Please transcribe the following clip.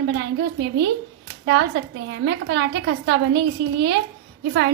बनाएंगे उसमें भी डाल सकते हैं। मैं पराठे खस्ता बने इसीलिए रिफाइंड।